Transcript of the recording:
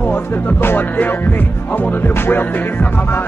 Cards that the Lord dealt me. I wanna live wealthy inside my mind.